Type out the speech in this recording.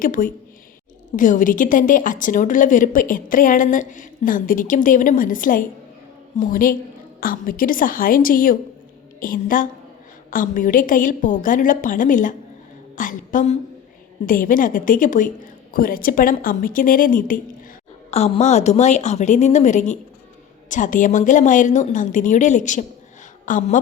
പോയി. ഗൗരിക്ക് തന്റെ അച്ഛനോടുള്ള വെറുപ്പ് എത്രയാണെന്ന് നന്ദിനിക്കും ദേവനും മനസ്സിലായി. മോനെ, അമ്മയ്ക്കൊരു സഹായം ചെയ്യോ? എന്താ? അമ്മയുടെ കയ്യിൽ പോകാനുള്ള പണമില്ല. അല്പം. ദേവൻ അകത്തേക്ക് പോയി കുറച്ച് പണം അമ്മയ്ക്ക് നേരെ നീട്ടി. അമ്മ അതുമായി അവിടെ നിന്നും ഇറങ്ങി. ചതയമംഗലമായിരുന്നു നന്ദിനിയുടെ ലക്ഷ്യം. അമ്മ.